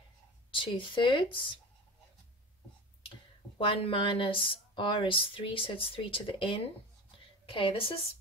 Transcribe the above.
2/3. 1 minus r is 3, so it's 3 to the n. Okay, this is